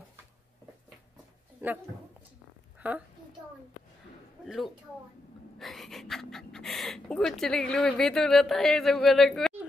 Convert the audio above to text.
Nak. Hah? Gucci lagi Louis Vuitton na tayo sa mga ko.